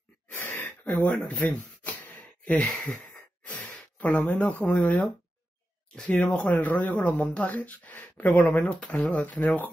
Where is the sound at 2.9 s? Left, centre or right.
Centre.